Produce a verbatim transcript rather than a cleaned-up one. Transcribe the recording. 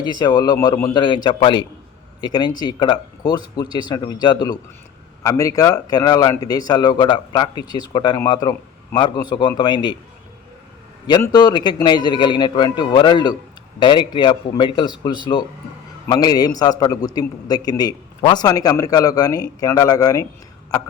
వైద్య సేవల్లో మరో ముందడుగని చెప్పాలి. ఇక నుంచి ఇక్కడ కోర్సు పూర్తి చేసినటువంటి విద్యార్థులు అమెరికా, కెనడా లాంటి దేశాల్లో కూడా ప్రాక్టీస్ చేసుకోవడానికి మాత్రం మార్గం సుగమవంతమైంది. ఎంతో రికగ్నైజ్డ్ కలిగినటువంటి world directory of medical స్కూల్స్లో మంగళగిరి ఎయిమ్స్ హాస్పిటల్ గుర్తింపు దక్కింది. వాస్తవానికి అమెరికాలో కానీ, కెనడాలో కానీ అక్కడ.